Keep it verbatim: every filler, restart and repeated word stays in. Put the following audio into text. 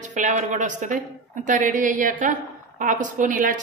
Flavour కూడా వస్తుంది. అంతా రెడీ అయ్యాక హాఫ్ స్పూన్ ఇలాచి.